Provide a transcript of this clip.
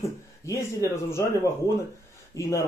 Ездили, разгружали вагоны и на.